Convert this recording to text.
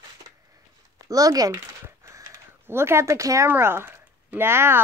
Logan, look at the camera. Now.